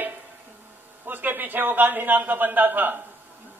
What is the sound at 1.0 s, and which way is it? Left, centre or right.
A man's voice, right.